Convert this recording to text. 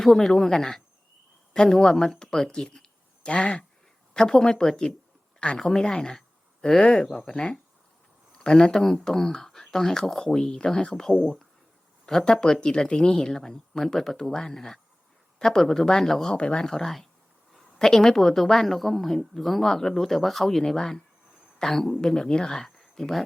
พูดไม่รู้เหมือนกันนะ ท่านรู้ว่ามันเปิดจิตจ้า ถ้าพวกไม่เปิดจิต อ่านเขาไม่ได้นะเออ บอกกันนะ เพราะนั้นต้องให้เขาคุย ต้องให้เขาพูด เพราะถ้าเปิดจิตแล้วทีนี้เห็นแล้วบัดนี้เหมือนเปิดประตูบ้านนะคะ ถ้าเปิดประตูบ้านเราก็เข้าไปบ้านเขาได้ ถ้าเองไม่เปิดประตูบ้านเราก็เห็นอยู่ข้างนอกก็รู้แต่ว่าเขาอยู่ในบ้าน ต่างเป็นแบบนี้แหละค่ะถึงว่า